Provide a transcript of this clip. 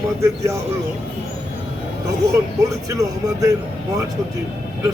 আমাদের দেওয়া হলো, তখন বলেছিল আমাদের মহাসচিব।